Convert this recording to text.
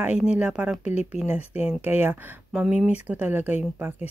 Nila parang Pilipinas din. Kaya mamimiss ko talaga yung Pakistan.